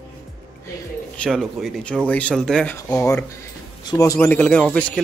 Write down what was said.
देख लेंगे। चलो कोई नहीं, चलो गाइस चलते हैं। और सुबह सुबह निकल गए ऑफिस के।